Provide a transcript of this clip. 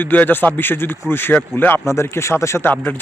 2026-এ যদি ক্রোয়েশিয়া খুলে আপনাদেরকে সাথে সাথে আপডেট।